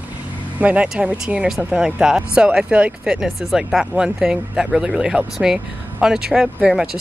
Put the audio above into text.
My nighttime routine or something like that. So I feel like fitness is like that one thing that really, really helps me on a trip. Very much a